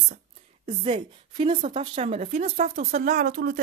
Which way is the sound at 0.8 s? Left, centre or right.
Right.